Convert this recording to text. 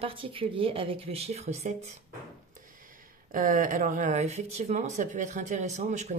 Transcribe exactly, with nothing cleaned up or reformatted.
Particulier avec le chiffre sept. Euh, alors euh, effectivement, ça peut être intéressant. Moi, je connais